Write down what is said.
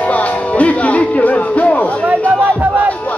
Niki, Niki, let's go! Давай, давай, давай!